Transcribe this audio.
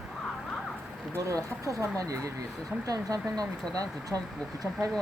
그거를 합쳐서 한번 얘기해 주겠어요? 3.3 평방미터당 9,000, 뭐 9,800원.